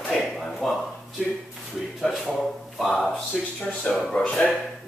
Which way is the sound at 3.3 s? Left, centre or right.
Centre.